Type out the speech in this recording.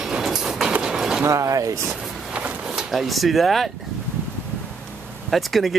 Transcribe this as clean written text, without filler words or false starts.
Nice. Now you see that? That's going to get